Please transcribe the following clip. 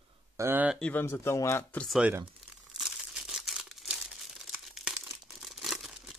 E vamos então à terceira.